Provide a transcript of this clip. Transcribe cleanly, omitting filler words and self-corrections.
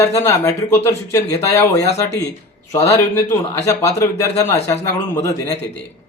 विद्यार्थ्यांना मॅट्रिकोत्तर शिक्षण घेता यावं यासाठी स्वाधार योजनेतून अशा पात्र विद्यार्थ्यांना शासनाकडून मदत देण्यात येते.